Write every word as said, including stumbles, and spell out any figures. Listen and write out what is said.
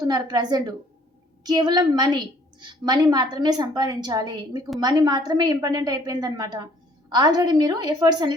Present. కేవలం money, money మాత్రమే సంపాదించాలి. మీకు మనీ మాత్రమే ఇంపార్టెంట్ అయిపోయిందనమాట. ఆల్రెడీ మీరు ఎఫర్ట్స్ అనేది.